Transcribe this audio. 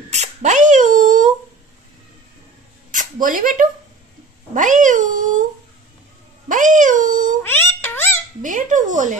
भैयू बोले बेटू, भैयू भैयू बेटू बोले।